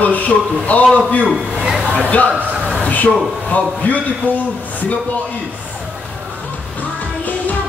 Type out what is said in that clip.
Will show to all of you a dance to show how beautiful Singapore is. Akhirnya.